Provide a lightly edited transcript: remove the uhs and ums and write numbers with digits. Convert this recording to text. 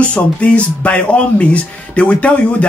Some things by all means. They will tell you that.